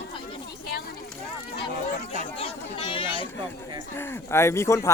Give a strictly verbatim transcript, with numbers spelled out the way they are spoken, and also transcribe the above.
ไอ้มีคน